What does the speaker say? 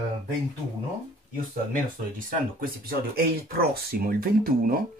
21. Io almeno sto registrando questo episodio e il prossimo, il 21.